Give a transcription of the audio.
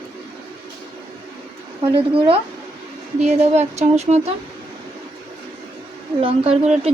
হলুদ গুঁড়ো দিয়ে দেবো 1 চামচ মতন। লঙ্কার গুঁড়ো একটু।